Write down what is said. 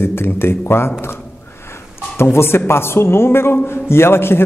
34. Então você passa o número e ela que